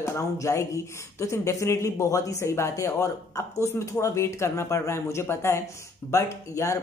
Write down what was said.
Around जाएगी, तो I think definitely बहुत ही सही बात है। और आपको उसमें थोड़ा वेट करना पड़ रहा है, मुझे पता है, बट यार।